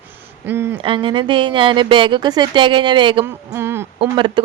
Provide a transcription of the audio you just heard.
അങ്ങനെ ദേ ഞാൻ ബാഗൊക്കെ സെറ്റായി കഴിഞ്ഞാൽ വേഗം ഉമ്മറത്ത്.